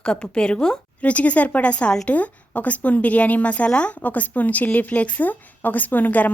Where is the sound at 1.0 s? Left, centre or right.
Left.